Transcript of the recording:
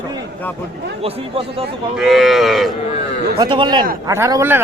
25 বছর। কত বললেন? 18 বললেন।